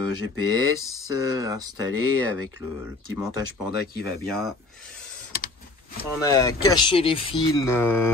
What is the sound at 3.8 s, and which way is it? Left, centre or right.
Speech, left.